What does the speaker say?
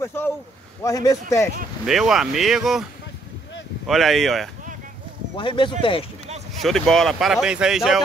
Pessoal, o arremesso teste. Meu amigo. Olha aí, olha. O arremesso teste. Show de bola. Parabéns aí, Gel.